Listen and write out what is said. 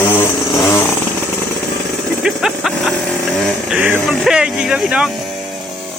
มันเท่จริงนะพี่น้อง